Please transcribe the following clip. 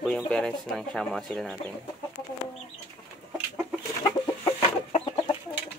Po yung parents ng Shamo Asil natin.